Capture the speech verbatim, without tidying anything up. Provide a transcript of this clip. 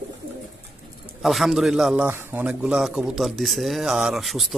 আলহামদুলিল্লাহ, আল্লাহ অনেকগুলা কবুতর দিছে আর সুস্থ।